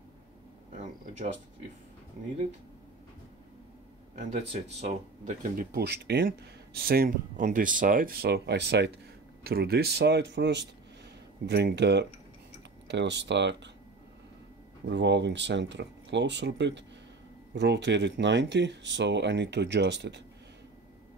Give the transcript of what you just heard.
And adjust it if needed. And that's it. So they can be pushed in. Same on this side. So I sight through this side first, bring the tailstock revolving center closer a bit, rotate it 90, so I need to adjust it.